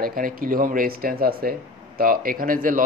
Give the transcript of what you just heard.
এখানে kilo ohm resistance আছে। তো এখানে যে